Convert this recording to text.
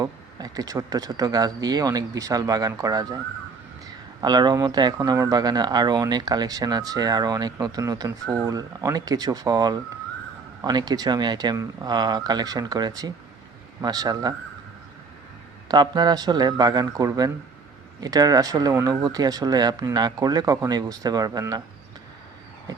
একটি ছোট্ট ছোট্ট গাছ দিয়ে অনেক বিশাল বাগান করা যায়। আল্লাহর রহমতে এখন আমার বাগানে আরও অনেক কালেকশন আছে, আরও অনেক নতুন নতুন ফুল, অনেক কিছু ফল, অনেক কিছু আমি আইটেম কালেকশন করেছি মাশাআল্লাহ। তো আপনারা আসলে বাগান করবেন, এটার আসলে অনুভূতি আসলে আপনি না করলে কখনোই বুঝতে পারবেন না।